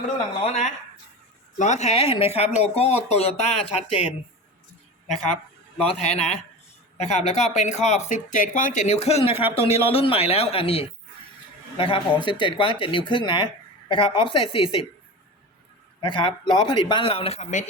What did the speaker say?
มาดูหลังล้อนะ ล้อแท้เห็นไหมครับ โลโก้โตโยต้าชัดเจน นะครับล้อแท้นะ นะครับ แล้วก็เป็นขอบ 17 กว้าง 7 นิ้วครึ่งนะครับ ตรงนี้ล้อรุ่นใหม่แล้วอันนี้ นะครับผม 17 กว้าง 7 นิ้วครึ่งนะครับออฟเซ็ต40 นะครับล้อผลิตบ้านเรานะครับ made.